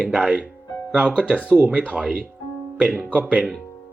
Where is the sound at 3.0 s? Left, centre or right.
Right.